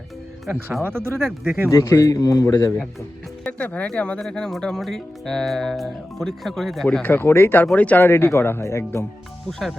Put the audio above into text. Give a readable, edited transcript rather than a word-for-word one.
খাওয়া তো দূরে দেখ, দেখেই মন দেখেই মন ভরে যাবে। একদম। একটা ভ্যারাইটি আমাদের এখানে মোটামুটি পরীক্ষা করে দেখা পরীক্ষা করেই তারপরেই চারা রেডি করা হয় একদম। পুষার।